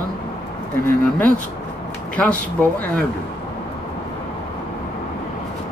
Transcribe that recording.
And an immense constable energy.